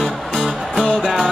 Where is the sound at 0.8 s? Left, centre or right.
Centre.